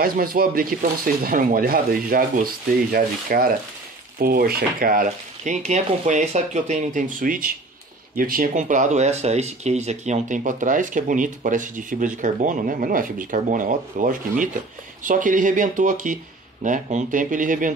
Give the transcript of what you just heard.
Mas vou abrir aqui para vocês darem uma olhada e já gostei já de cara. Poxa, cara, quem acompanha aí sabe que eu tenho Nintendo Switch e eu tinha comprado esse case aqui há um tempo atrás, que é bonito, parece de fibra de carbono, né? Mas não é fibra de carbono, é óbvio, lógico que imita. Só que ele rebentou aqui, né? Com o tempo ele rebentou.